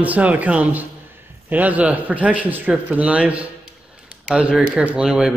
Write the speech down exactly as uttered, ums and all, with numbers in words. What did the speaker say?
That's how it comes. It has a protection strip for the knives. I was very careful anyway, but